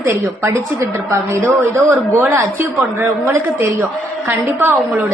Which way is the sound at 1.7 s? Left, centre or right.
Right.